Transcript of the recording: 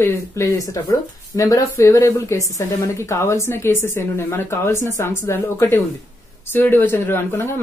Play చేసేటప్పుడు number of favourable cases అంటే మనకి కావాల్సిన కేసెస్ ఎన్ని ఉన్నాయి, మనకు కావాల్సిన సాంగ్స్ దానిలో ఒకటే ఉంది, సూర్యుడు చంద్రుడు అనుకున్నాగా.